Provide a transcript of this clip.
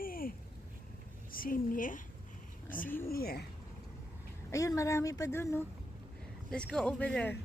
Zinnia. Zinnia. Ayun, marami pa dun, no? Let's go over there.